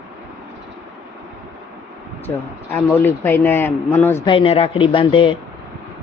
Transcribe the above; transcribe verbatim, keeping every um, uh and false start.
જો આ મૌલિકભાઈને, મનોજભાઈને રાખડી બાંધે.